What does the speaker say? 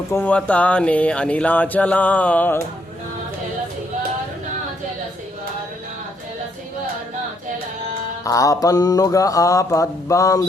కువ్వతానే అనిలాచలా. ఆపన్నుగ ఆపద్బాంధ.